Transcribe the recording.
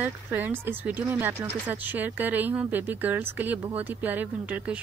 Friends, इस video में मैं आप लोगों के साथ शेयर कर रही हूँ बेबी गर्ल्स के लिए बहुत ही प्यारे विंटर के।